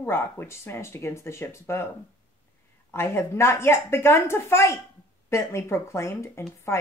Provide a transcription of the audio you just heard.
Rock which smashed against the ship's bow. "I have not yet begun to fight," Bentley proclaimed, and